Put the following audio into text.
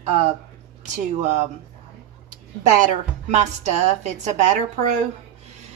to batter my stuff. It's a BatterPro.